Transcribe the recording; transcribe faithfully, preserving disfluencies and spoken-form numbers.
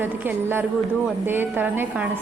ಅದಕ್ಕೆ ಎಲ್ಲರಿಗೂ ಅದು ಒಂದೇ ಥರನೇ ಕಾಣಿಸ್ತಾ.